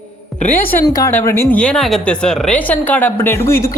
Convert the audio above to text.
Ration card update ಏನಾಗುತ್ತೆ sir? Ration card ಅಪ್ಡೇಟ್ಗೂ ಇದಕ್ಕೂ.